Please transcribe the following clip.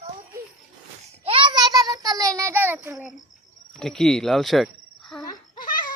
এটা কি লাল শাক? হ্যাঁ।